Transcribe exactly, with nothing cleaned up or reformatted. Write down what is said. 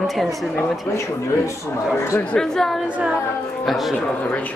天是没问题。 Rachel，你认识吗？认识。认识啊，认识啊。哎，是。